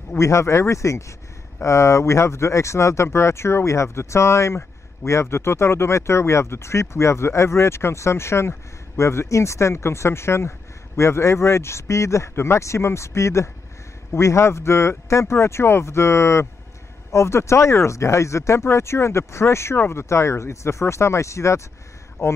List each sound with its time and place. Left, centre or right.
0.2 s speech: left